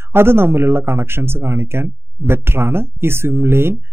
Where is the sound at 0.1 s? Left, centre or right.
Right.